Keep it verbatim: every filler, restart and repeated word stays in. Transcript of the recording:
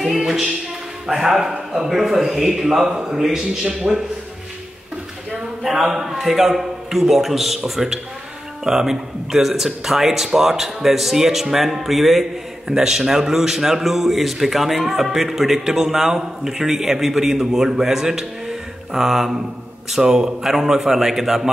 Thing which I have a bit of a hate-love relationship with, and I'll take out two bottles of it. Uh, I mean, there's, it's a tight spot. There's C H Men Privé and there's Chanel Bleu. Chanel Bleu is becoming a bit predictable now. Literally everybody in the world wears it. Um, so I don't know if I like it that much.